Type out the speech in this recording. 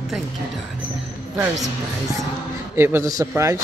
Thank you, darling. Very surprising. It was a surprise.